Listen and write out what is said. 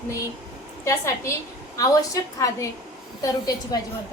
नाही, त्यासाठी आवश्यक खाद्य तरुट्याची भाजी म्हणतात.